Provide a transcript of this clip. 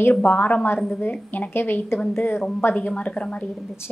வயிறு பாரமாக இருந்தது. எனக்கே வெயிட்டு வந்து ரொம்ப அதிகமாக இருக்கிற மாதிரி இருந்துச்சு.